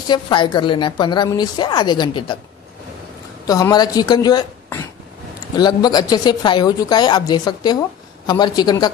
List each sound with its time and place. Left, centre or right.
0.0 s a woman's voice: centre
3.4 s a woman's voice: centre